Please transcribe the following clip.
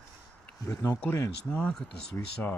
Bet no kurienes nāka tas viss?